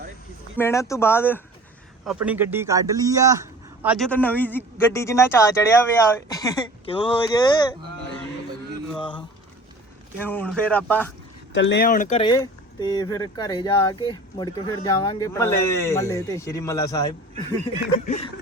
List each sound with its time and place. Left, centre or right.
0.5 s speech: centre
2.0 s a man's voice: centre
9.0 s a man's voice: centre
11.5 s speech: left